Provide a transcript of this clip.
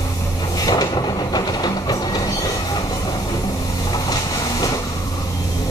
(no speech)